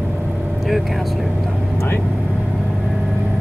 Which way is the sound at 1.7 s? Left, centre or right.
Left.